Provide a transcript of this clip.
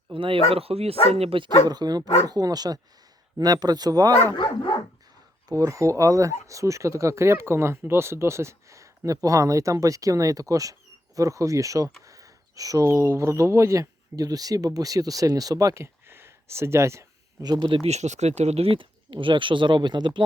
В неї верхові сильні батьки верхові. Ну, поверху вона ще не працювала поверху, але сучка така крепка, вона досить-досить непогана. І там батьки в неї також верхові, що в родоводі, дідусі, бабусі, то сильні собаки сидять. Вже буде більш розкритий родовід, вже якщо заробить на диплом.